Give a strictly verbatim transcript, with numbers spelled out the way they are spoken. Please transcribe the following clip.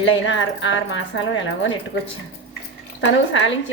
పెళ్ళైనా ఆరు ఆరు మాసాలు ఎలాగో నెట్టుకొచ్చాను. తను సాలించి.